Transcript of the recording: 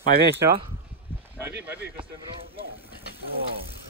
Mai vine cineva? Mai vin, mai vin, că suntem vreo 9.